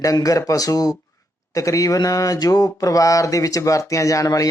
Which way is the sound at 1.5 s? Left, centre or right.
Left.